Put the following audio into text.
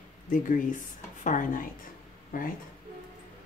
degrees Fahrenheit, right?